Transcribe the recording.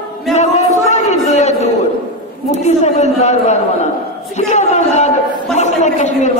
مےٚ گوٚو سٲری دٲدۍ دوٗر۔ مُفتی صٲب ٲسۍ بار بار وَنان، ژٕ کیٛازِ اوس زیادٕ مسلہٕ کشمیٖر۔